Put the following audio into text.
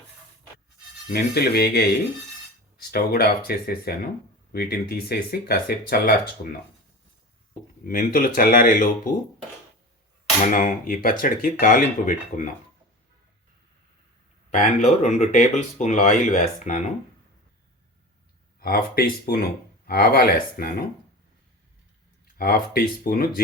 మెంతులు వేగాయి. స్టవ్ కూడా ఆఫ్ చేసేసాను. వీటిని తీసేసి కాసేపు చల్లార్చుకుందాం. మెంతులు చల్లారేలోపు మనం ఈ పచ్చడికి తాలింపు పెట్టుకుందాం. ప్యాన్లో 2 టేబుల్ స్పూన్ల ఆయిల్ వేస్తున్నాను. Half tea spoon ఆవాలు వేస్తున్నాను. Half tea spoon.